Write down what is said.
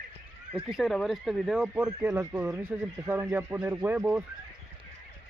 Pues quise grabar este video porque las codornices empezaron ya a poner huevos.